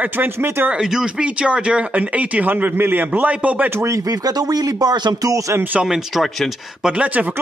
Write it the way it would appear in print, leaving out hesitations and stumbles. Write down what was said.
A transmitter, a USB charger, an 1800 mAh LiPo battery, we've got a wheelie bar, some tools and some instructions. But let's have a